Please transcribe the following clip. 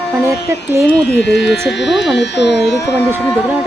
মানে একটা ক্লেমও দিয়ে দিয়েছে পুরো, মানে রেকমেন্ডেশনে দেখলাম।